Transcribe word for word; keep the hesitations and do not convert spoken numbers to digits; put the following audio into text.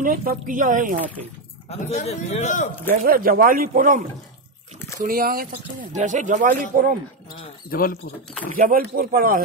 ने तप किया है यहाँ पे। जैसे जवालीपुरम सुनिए जैसे जवालीपुरम जबलपुर जबलपुर पड़ा है।